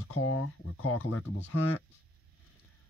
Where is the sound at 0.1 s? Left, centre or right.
Left.